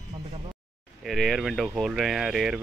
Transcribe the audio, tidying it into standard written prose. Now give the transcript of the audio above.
ये rare window खोल रहे हैं, रेयर।